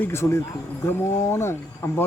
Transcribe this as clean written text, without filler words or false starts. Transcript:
சொல்லியிருக்கு. உக்ரமான அம்பாள்.